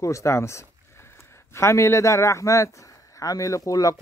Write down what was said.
Ko'rsatamiz. Hammanglardan rahmat. Hammanglar qo'llab.